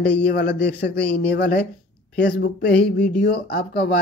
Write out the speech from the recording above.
ये वाला देख सकते हैं इनेबल है। फेसबुक पे ही वीडियो आपका।